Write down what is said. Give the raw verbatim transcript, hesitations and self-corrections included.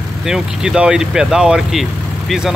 Tem um kickdown aí de pedal, a hora que pisa na